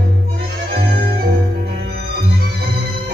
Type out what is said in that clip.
(no speech)